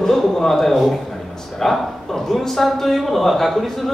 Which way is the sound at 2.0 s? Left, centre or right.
Centre.